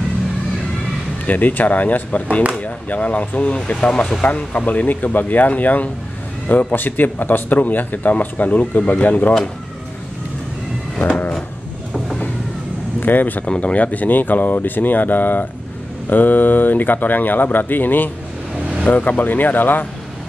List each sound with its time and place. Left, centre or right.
1.2 s speech: left
11.0 s a sound: left
13.0 s speech: left
13.5 s speech: left